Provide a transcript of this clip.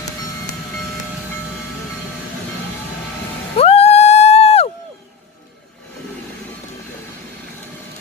Woo!